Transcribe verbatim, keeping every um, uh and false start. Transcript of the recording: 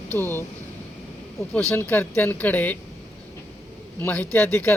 तू उपोषणकर्त्यांकडे माहिती अधिकार.